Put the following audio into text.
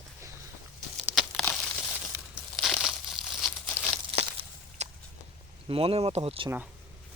মনের মতো হচ্ছে না।